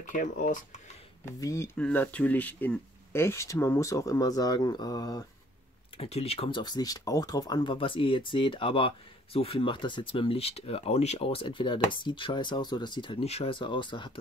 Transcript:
Cam aus, wie natürlich in echt. Man muss auch immer sagen, natürlich kommt es aufs Licht auch drauf an, was ihr jetzt seht, aber so viel macht das jetzt mit dem Licht auch nicht aus. Entweder das sieht scheiße aus oder das sieht halt nicht scheiße aus. Da hat